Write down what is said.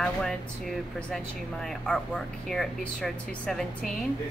I wanted to present you my artwork here at Bistro 217.